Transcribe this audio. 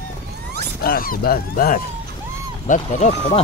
बस, बस, बस। बस करो थोड़ा।